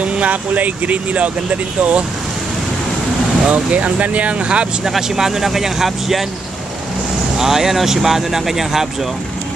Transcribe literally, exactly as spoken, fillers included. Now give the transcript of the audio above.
Yung uh, kulay green nila, oh, ganda din to oh. Okay, ang kanyang hubs, naka Shimano ng kanyang hubs yan. Ayan oh, Shimano ng kanyang hubs oh.